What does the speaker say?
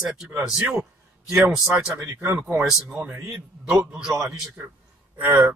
Brasil, que é um site americano com esse nome aí, do jornalista que